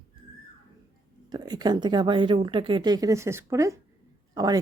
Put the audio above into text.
তো এখান থেকে আবার এটা উল্টা কেটে এখানে শেষ করে আবার।